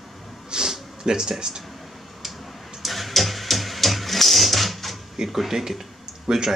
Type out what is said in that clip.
Let's test. It could take it. We'll try.